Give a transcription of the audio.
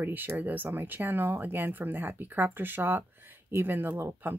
Already shared those on my channel, again from the Happy Crafter Shop, even the little pumpkin.